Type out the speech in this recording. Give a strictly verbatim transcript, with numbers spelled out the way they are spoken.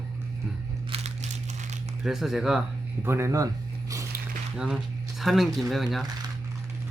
음. 그래서 제가 이번에는 그냥 사는 김에 그냥.